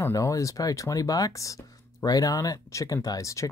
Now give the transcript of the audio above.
don't know, it was probably 20 bucks. Right on it, chicken thighs.